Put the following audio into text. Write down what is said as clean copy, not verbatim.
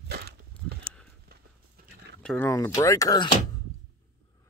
Turn on the breaker.